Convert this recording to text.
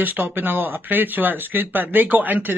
Stopping a lot of parades, so that's good. But they got into